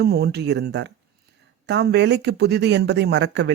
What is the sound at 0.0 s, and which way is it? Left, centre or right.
Speech, right.